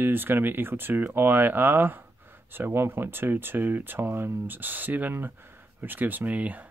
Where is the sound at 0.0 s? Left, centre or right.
Right.